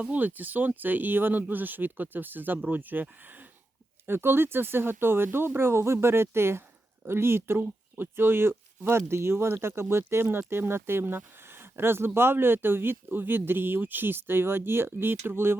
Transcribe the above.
Вулиці сонце, і воно дуже швидко це все заброджує. Коли це все готове добриво, ви берете літру оцієї води, вона така буде темна, темна, темна. Розбавлюєте у відрі, у чистій воді, літру вливаєте.